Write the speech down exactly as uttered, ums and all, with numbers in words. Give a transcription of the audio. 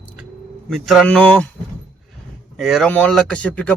मित्रांनो, एरो मॉलला कसे पिकअप.